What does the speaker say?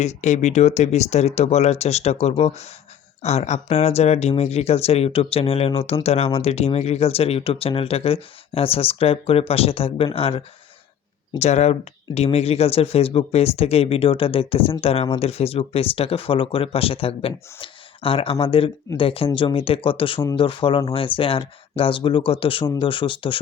এই ভিডিওতে বিস্তারিত বলার চেষ্টা করব। আর আপনারা যারা ডিম এগ্রিকালচার ইউটিউব চ্যানেলে নতুন, তারা আমাদের ডিম এগ্রিকালচার ইউটিউব চ্যানেলটাকে সাবস্ক্রাইব করে পাশে থাকবেন। আর যারা ডিম agriculture Facebook page থেকে এই ভিডিওটা দেখতেছেন, তারা আমাদের ফেসবুক পেজটাকে ফলো করে পাশে থাকবেন। আর আমাদের দেখেন জমিতে কত সুন্দর ফলন হয়েছে আর গাছগুলো কত সুন্দর সুস্থ।